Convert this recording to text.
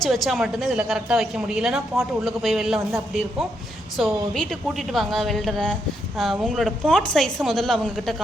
வச்சா மட்டும்தான் இதில் கரெக்டாக வைக்க முடியும். இல்லைனா பாட்டு உள்ளுக்கு போய் வெளில வந்து அப்படி இருக்கும். ஸோ வீட்டுக்கு கூட்டிகிட்டு வாங்க வெல்டரை. உங்களோட பாட் சைஸை முதல்ல அவங்கக்கிட்ட.